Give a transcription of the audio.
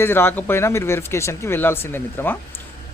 రాకపోయినా మీరు వెరిఫికేషన్కి వెళ్ళాల్సిందే మిత్రమా.